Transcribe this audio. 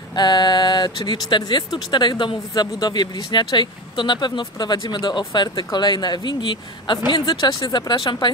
Czyli 44 domów w zabudowie bliźniaczej, to na pewno wprowadzimy do oferty kolejne e-wingi, a w międzyczasie zapraszam Państwa.